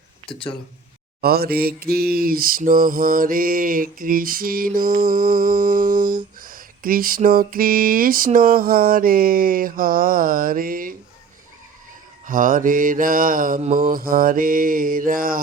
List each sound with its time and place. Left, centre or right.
0.3 s speech: left
1.2 s mantra: right
12.2 s mantra: right